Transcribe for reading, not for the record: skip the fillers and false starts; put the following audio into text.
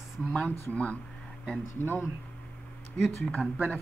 Man to man, and you know, you too can benefit.